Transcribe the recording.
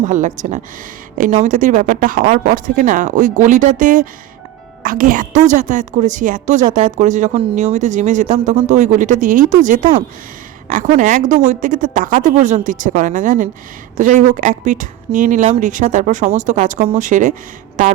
ভাল লাগছে না। এই নমিতাদির ব্যাপারটা হওয়ার পর থেকে না ওই গলিটাতে আগে এত যাতায়াত করেছি, এত যাতায়াত করেছি, যখন নিয়মিত জিমে যেতাম তখন তো ওই গলিটা দিয়েই তো যেতাম। এখন একদম ওই দিকে তো তাকাতে পর্যন্ত ইচ্ছে করে না জানেন তো। যাই হোক, এক পিঠ নিয়ে নিলাম রিক্সা, তারপর সমস্ত কাজকর্ম সেরে।